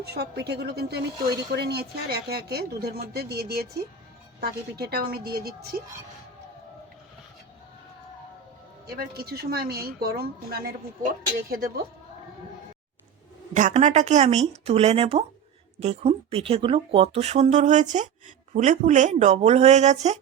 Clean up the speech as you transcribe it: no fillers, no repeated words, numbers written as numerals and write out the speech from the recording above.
সব পিঠেগুলো কিন্তু আমি তৈরি করে নিয়েছি আর একে একে দুধের মধ্যে দিয়ে দিয়েছি। বাকি পিঠেটাও আমি দিয়ে দিচ্ছি। এবার কিছু সময় আমি এই গরম উনানের উপর রেখে দেব। ঢাকনাটাকে আমি তুলে নেব। দেখুন পিঠেগুলো কত সুন্দর হয়েছে, ফুলে ফুলে ডবল হয়ে গেছে।